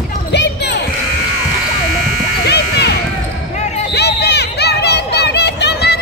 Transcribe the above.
Defense! Defense! Defense! There it is! There it is! Don't let